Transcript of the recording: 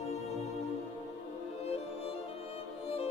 (no speech)